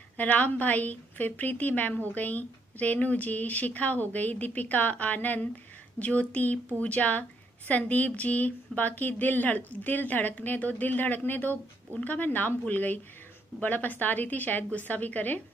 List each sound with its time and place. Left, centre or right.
0.2 s speech: left